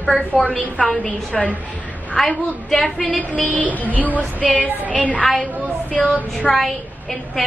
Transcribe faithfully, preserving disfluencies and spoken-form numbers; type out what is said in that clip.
Performing foundation. I will definitely use this and I will still try and test.